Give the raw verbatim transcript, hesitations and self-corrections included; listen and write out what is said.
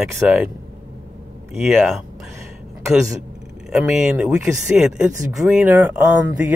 Next side. Yeah. 'Cause, I mean, we can see it. It's greener on the